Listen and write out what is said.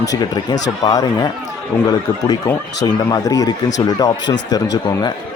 காமிச்சிக்கிட்டு இருக்கேன். ஸோ பாருங்கள், உங்களுக்கு பிடிக்கும். ஸோ இந்த மாதிரி இருக்குன்னு சொல்லிட்டு ஆப்ஷன்ஸ் தெரிஞ்சுக்கோங்க.